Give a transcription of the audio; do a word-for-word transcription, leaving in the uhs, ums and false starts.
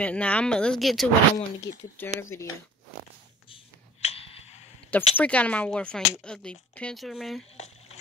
Now I'm let's get to what I want to get to during the video. The freak out of my waterfront, you ugly pincher, man.